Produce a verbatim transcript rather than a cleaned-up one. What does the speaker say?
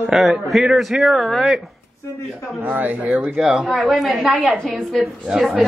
All right, Peter's here, all right? All right, here we go. All right, wait a minute. Not yet, James. Yep,